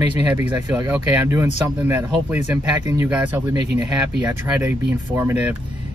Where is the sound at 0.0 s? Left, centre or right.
Centre.